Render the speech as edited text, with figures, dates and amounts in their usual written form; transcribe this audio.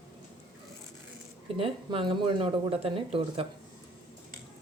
പിന്നെ മാങ്ങ മുഴുവനോട് കൂടെ തന്നെ ഇട്ട് കൊടുക്കാം.